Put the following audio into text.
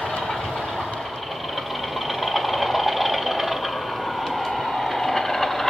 (no speech)